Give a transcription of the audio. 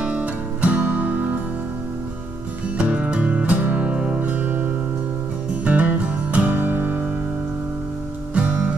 (no speech)